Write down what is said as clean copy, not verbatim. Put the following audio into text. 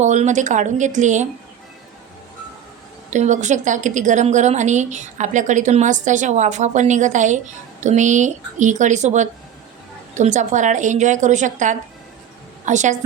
बाउलमध्ये काढून घेतली आहे. तुम्ही बघू शकता किती गरम गरम आणि आपल्या कढीतून मस्त अशा वाफा पण निघत आहे. तुम्ही ही कढीसोबत तुमचा फराळ एन्जॉय करू शकतात. अशाच.